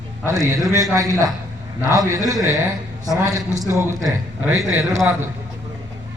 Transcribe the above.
ಆದ್ರೆ ಎದುರಬೇಕಾಗಿಲ್ಲ. ನಾವು ಎದುರಿದ್ರೆ ಸಮಾಜ ಕುಸಿದು ಹೋಗುತ್ತೆ. ರೈತರು ಎದುರಬಾರ್ದು.